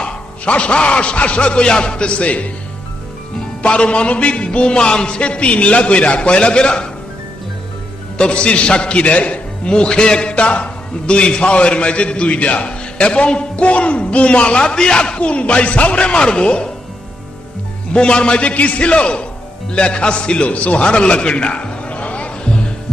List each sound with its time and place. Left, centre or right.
0.0 s a man's voice: left
3.6 s a man's voice: left
8.2 s a man's voice: left
9.7 s a man's voice: left
15.1 s a man's voice: left
17.9 s a man's voice: left
18.4 s a man's voice: left
20.4 s a man's voice: left